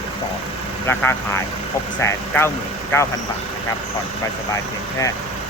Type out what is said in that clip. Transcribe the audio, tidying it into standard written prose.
2 ราคาขาย 699,000 บาทนะครับผ่อนสบายๆเพียงแค่